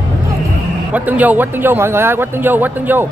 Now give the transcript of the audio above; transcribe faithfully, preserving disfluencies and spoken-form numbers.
Quách Tuấn Du, Quách Tuấn Du mọi người ơi, Quách Tuấn Du, Quách Tuấn Du.